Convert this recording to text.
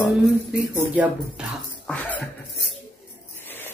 तू हो गया बुढ़ा।